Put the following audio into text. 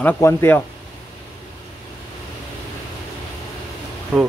把它关掉。好。